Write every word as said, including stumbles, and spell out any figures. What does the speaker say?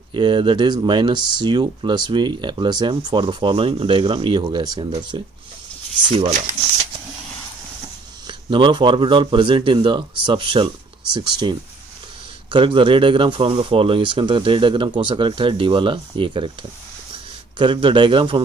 That is minus u plus v plus m for the following diagram. ये हो गया इसके अंदर से सी वाला। Number of orbital present in the subshell sixteen. Correct the ray diagram from the following. इसके अंदर रे डायग्राम कौन सा करेक्ट है? डी वाला ये करेक्ट है। Correct the diagram from.